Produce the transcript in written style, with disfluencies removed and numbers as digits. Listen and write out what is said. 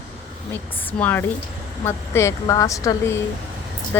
Mix ಮಾಡಿ ಮತ್ತು ಲಾಸ್ಟಲ್ಲಿ.